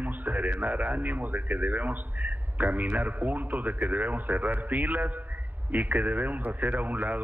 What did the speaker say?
Serenar ánimos, de que debemos caminar juntos, de que debemos cerrar filas y que debemos hacer a un lado.